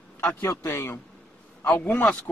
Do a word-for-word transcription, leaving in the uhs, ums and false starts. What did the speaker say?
Aqui eu tenho algumas